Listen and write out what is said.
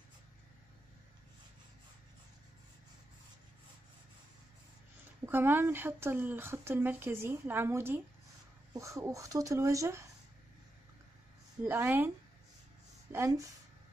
وكمان بنحط الخط المركزي العمودي وخطوط الوجه، العين، الأنف.